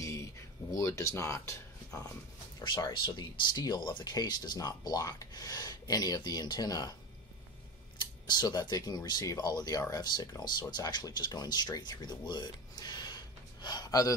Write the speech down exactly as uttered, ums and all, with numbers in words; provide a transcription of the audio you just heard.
The wood does not, um, or sorry, so the steel of the case does not block any of the antenna so that they can receive all of the R F signals. So it's actually just going straight through the wood. Other